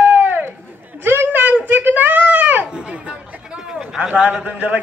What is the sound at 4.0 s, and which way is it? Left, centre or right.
Speech, right.